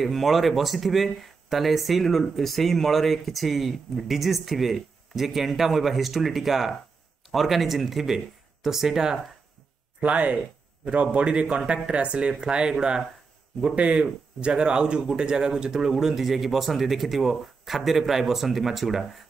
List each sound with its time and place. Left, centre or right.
0.0 s speech: centre
9.9 s speech: right; by 13.0 s centre
13.7 s speech: right; by 19.0 s centre